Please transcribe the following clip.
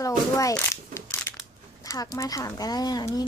โลด้วย ทักมาถามกันได้เลยนะนี่